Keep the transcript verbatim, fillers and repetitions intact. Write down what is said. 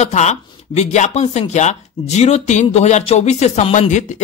तथा विज्ञापन संख्या जीरो तीन दो हजार चौबीस से संबंधित।